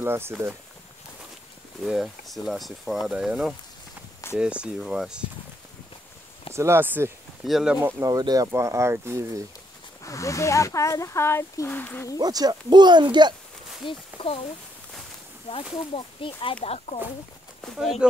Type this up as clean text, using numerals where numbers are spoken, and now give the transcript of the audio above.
Selassie there. Yeah, Selassie father, you know. KC Vass. Selassie, yell them up now, we're there up on RTV. We're there up on RTV. Watch out, go and get this cow. Want to buck the other cow.